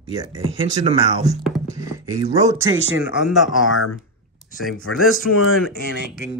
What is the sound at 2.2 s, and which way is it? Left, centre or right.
Speech, centre.